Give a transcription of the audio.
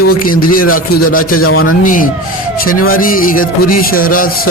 व केंद्रीय राखीव दलाच्या जवानांनी शनिवारी इगतपुरी शहरात.